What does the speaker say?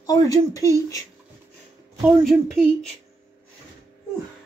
Orange and peach. Orange and peach. Ooh.